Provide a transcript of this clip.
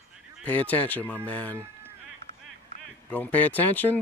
Pay attention, my man. Don't pay attention.